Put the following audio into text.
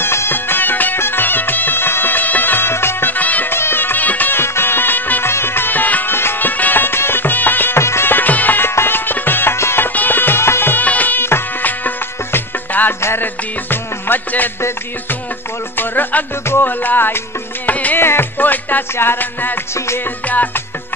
ढाढर दीसूं मचद दीसूं कोलपुर अग गोलाई कोटा शहर न छिए जा।